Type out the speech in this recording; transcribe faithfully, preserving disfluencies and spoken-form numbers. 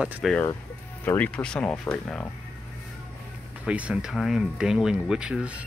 They are thirty percent off right now. Place and Time Dangling Witches.